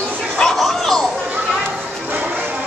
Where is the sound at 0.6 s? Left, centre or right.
Centre.